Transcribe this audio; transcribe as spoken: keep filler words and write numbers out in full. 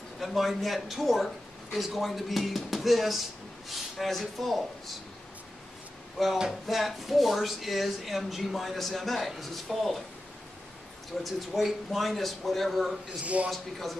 And my net torque is going to be this as it falls. Well, that force is M G minus M A, because it's falling. So it's its weight minus whatever is lost because of